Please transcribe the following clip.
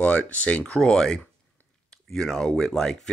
But St. Croix, you know, with like